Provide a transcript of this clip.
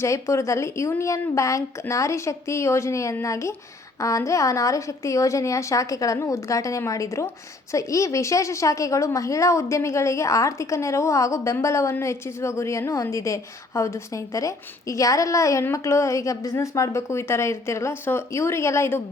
ಜೈಪುರದಲ್ಲಿ union bank Nari Shakti ಯೋಜನೆಯನ್ನಾಗಿ, ಅಂದರೆ ಆ ನಾರಿ ಶಕ್ತಿ ಯೋಜನೆಯ ಶಾಖೆಗಳನ್ನು ಉದ್ಘಾಟನೆ ಮಾಡಿದರು. ಸೊ ಈ ವಿಶೇಷ ಶಾಖೆಗಳು ಮಹಿಳಾ ಉದ್ಯಮಿಗಳಿಗೆ ಆರ್ಥಿಕ ನೆರವು ಹಾಗೂ ಬೆಂಬಲವನ್ನು ಹೆಚ್ಚಿಸುವ ಗುರಿಯನ್ನು ಹೊಂದಿದೆ. ಹೌದು ಸ್ನೇಹಿತರೆ, ಈಗ ಯಾರೆಲ್ಲ ಹೆಣ್ಮಕ್ಳು ಈಗ ಬಿಸ್ನೆಸ್ ಮಾಡಬೇಕು ಈ ಥರ ಇರ್ತೀರಲ್ಲ, ಸೊ ಇವರಿಗೆಲ್ಲ ಇದು.